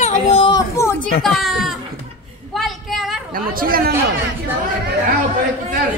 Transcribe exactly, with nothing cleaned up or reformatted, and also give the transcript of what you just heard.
¡Oh, puchica! ¿Cuál? ¿Qué agarro? La mochila, mi amor. Ah, puedes quitar.